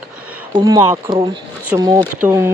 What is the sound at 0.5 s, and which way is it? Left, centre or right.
Speech, centre.